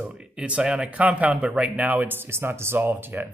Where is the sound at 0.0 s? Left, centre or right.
Right.